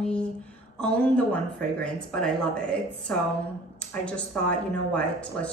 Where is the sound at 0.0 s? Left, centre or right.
Centre.